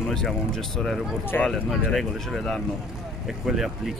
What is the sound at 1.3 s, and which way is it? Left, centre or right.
Speech, left.